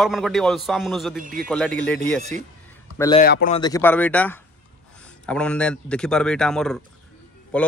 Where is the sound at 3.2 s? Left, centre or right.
Left.